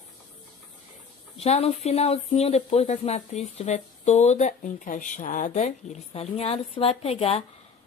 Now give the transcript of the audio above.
Já no finalzinho, depois das matrizes estiver toda encaixada e ele está alinhado, você vai pegar